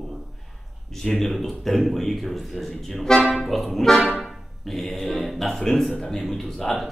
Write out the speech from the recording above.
gênero do tango aí, que os argentinos gostam muito. Na França também é muito usado.